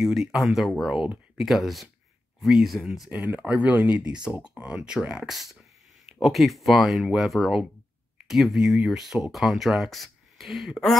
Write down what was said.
You the underworld because reasons, and I really need these soul contracts. Okay, fine, whatever. I'll give you your soul contracts.